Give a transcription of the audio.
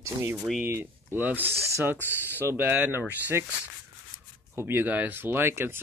To me read Love Sucks So Bad, number 6. Hope you guys like and